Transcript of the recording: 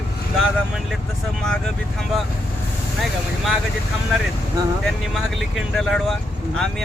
दादा म्हणले तसं मागं बी थांबा नाही का, म्हणजे मागं जे थांबणार आहेत त्यांनी मागली खिंड लढवा. आम्ही.